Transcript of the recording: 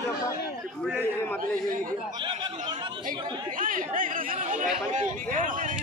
ఇప్పుడు.